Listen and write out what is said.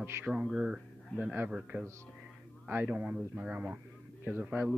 Much stronger than ever, because I don't want to lose my grandma. Because if I lose